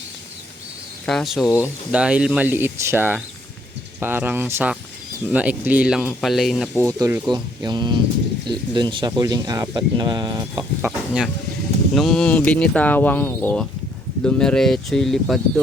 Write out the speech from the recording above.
Kaso, dahil maliit siya, parang maikli lang pala yung naputol ko yung dun sa huling apat na pakpak niya. Nung binitawan ko, dumiretso yung lipad doon.